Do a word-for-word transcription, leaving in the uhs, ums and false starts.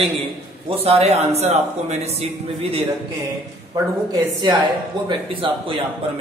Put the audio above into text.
वो सारे आंसर आपको मैंने सीट में भी दे रखे हैं, बट वो कैसे आए वो प्रैक्टिस आपको यहाँ पर।